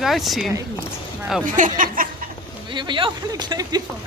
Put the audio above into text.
Uitzien. Ja, ik niet. Maar Oh. dat maakt niet uit. Van jou vind ik leuk, die van